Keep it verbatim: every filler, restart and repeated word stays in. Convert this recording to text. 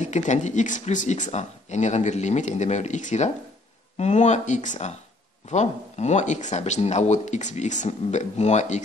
كانت عندي x plus x un، يعني غندير limite عندما يؤول x إلى moins x un، مفهوم؟ Moins x un باش نعوض x ب x ب moins x.